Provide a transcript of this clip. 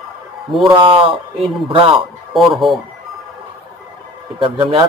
Mura in Brown for Home. Kita bisa melihat.